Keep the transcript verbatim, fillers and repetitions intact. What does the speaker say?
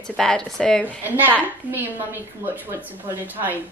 To bed. So and then that me and Mummy can watch Once Upon a Time.